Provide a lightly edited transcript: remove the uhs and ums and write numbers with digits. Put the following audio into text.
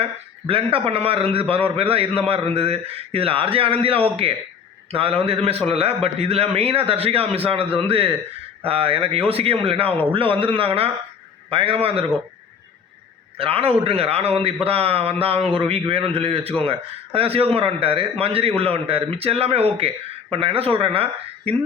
பிளண்ட்டாக பண்ண மாதிரி இருந்தது. 11 பேர் தான் இருந்த மாதிரி இருந்தது. இதில் ஆர்ஜே ஆனந்திலாம் ஓகே, நான் அதில் வந்து எதுவுமே சொல்லலை. பட் இதில் மெயினாக தர்ஷிகா மிஸ் ஆனது வந்து எனக்கு யோசிக்கவே முடியலன்னா, அவங்க உள்ளே வந்திருந்தாங்கன்னா பயங்கரமாக இருந்திருக்கும். ராணா விட்டுருங்க, ராணா வந்து இப்போ தான் வந்தால் அவங்க ஒரு வீக் வேணும்னு சொல்லி வச்சுக்கோங்க. அதான் சிவகுமார் வந்துட்டார், மஞ்சரி உள்ளே வந்துட்டார், மிச்சம் எல்லாமே ஓகே. பட் நான் என்ன சொல்கிறேன்னா, இந்த